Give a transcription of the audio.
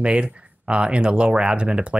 made in the lower abdomen to place.